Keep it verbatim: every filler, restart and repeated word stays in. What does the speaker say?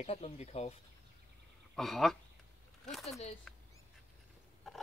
Decathlon gekauft. Aha. Wusste nicht.